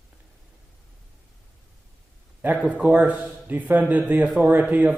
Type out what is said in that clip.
Eck, of course, defended the authority of